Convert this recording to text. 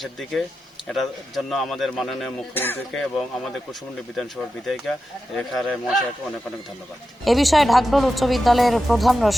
দিকে। এটার জন্য আমাদের মাননীয় মুখ্যমন্ত্রীকে এবং আমাদের কুশমন্ডি বিধানসভার বিধায়িকা রেখা রায় মহাশয়কে অনেক অনেক ধন্যবাদ। এ বিষয়ে ঢাকঢোল উচ্চ বিদ্যালয়ের প্রধান।